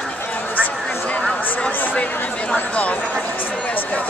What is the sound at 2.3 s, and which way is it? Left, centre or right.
Speech, left.